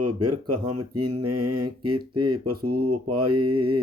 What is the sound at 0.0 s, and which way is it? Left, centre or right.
Mantra, right.